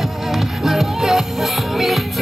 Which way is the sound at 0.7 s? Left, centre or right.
Centre.